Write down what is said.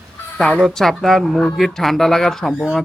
তাহলে হচ্ছে আপনার মুরগির ঠান্ডা লাগার সম্ভাবনা।